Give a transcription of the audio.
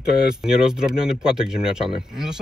To jest nierozdrobniony płatek ziemniaczany.